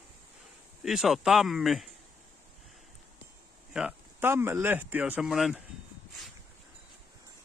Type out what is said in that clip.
Iso tammi. Ja tammen lehti on semmonen.